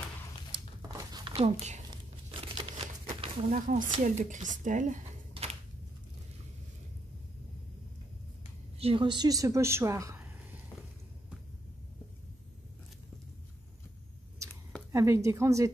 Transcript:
Donc, pour l'arc-en-ciel de Christelle, j'ai reçu ce pochoir avec des grandes